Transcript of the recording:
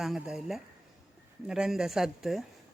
வாங்க தேவையில்லை. நிறைந்த சத்து.